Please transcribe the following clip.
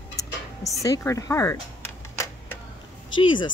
A Sacred Heart. Jesus.